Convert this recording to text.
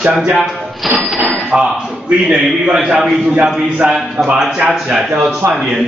相加啊，V 等于 V1 加 V2 加 V3，那把它加起来叫做串联。